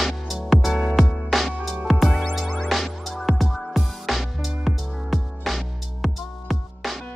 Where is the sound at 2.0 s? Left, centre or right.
Centre.